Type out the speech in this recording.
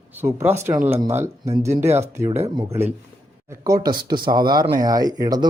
സൂപ്രാസ്റ്റേണൽ എന്നാൽ നെഞ്ചിൻ്റെ അസ്ഥിയുടെ മുകളിൽ. Echo test സാധാരണയായി ഇടത്